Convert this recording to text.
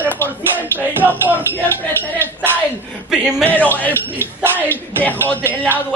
Por siempre, yo por siempre seré style. Primero el freestyle, dejo de lado.